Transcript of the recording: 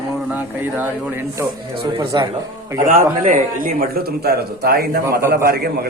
3, 4, 5, 6, 7, 8. Super sir. ಅದಾದ್ಮೇಲೆ ಇಲ್ಲಿ ಮಡ್ಲು ತುಂಬ್ತಾ ಇರೋದು ತಾಯಿಯಿಂದ ಮೊದಲ ಬಾರಿಗೆ.